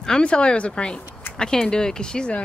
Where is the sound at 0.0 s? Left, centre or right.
Centre.